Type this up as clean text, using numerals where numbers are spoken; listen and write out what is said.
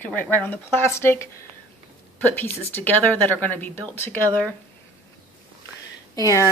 Right on the plastic, put pieces together that are going to be built together.